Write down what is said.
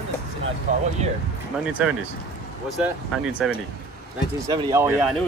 It's a nice car. What year? 1970s. What's that? 1970. 1970. Oh yeah, I knew.